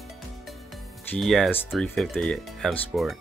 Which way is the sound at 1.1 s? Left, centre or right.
Centre.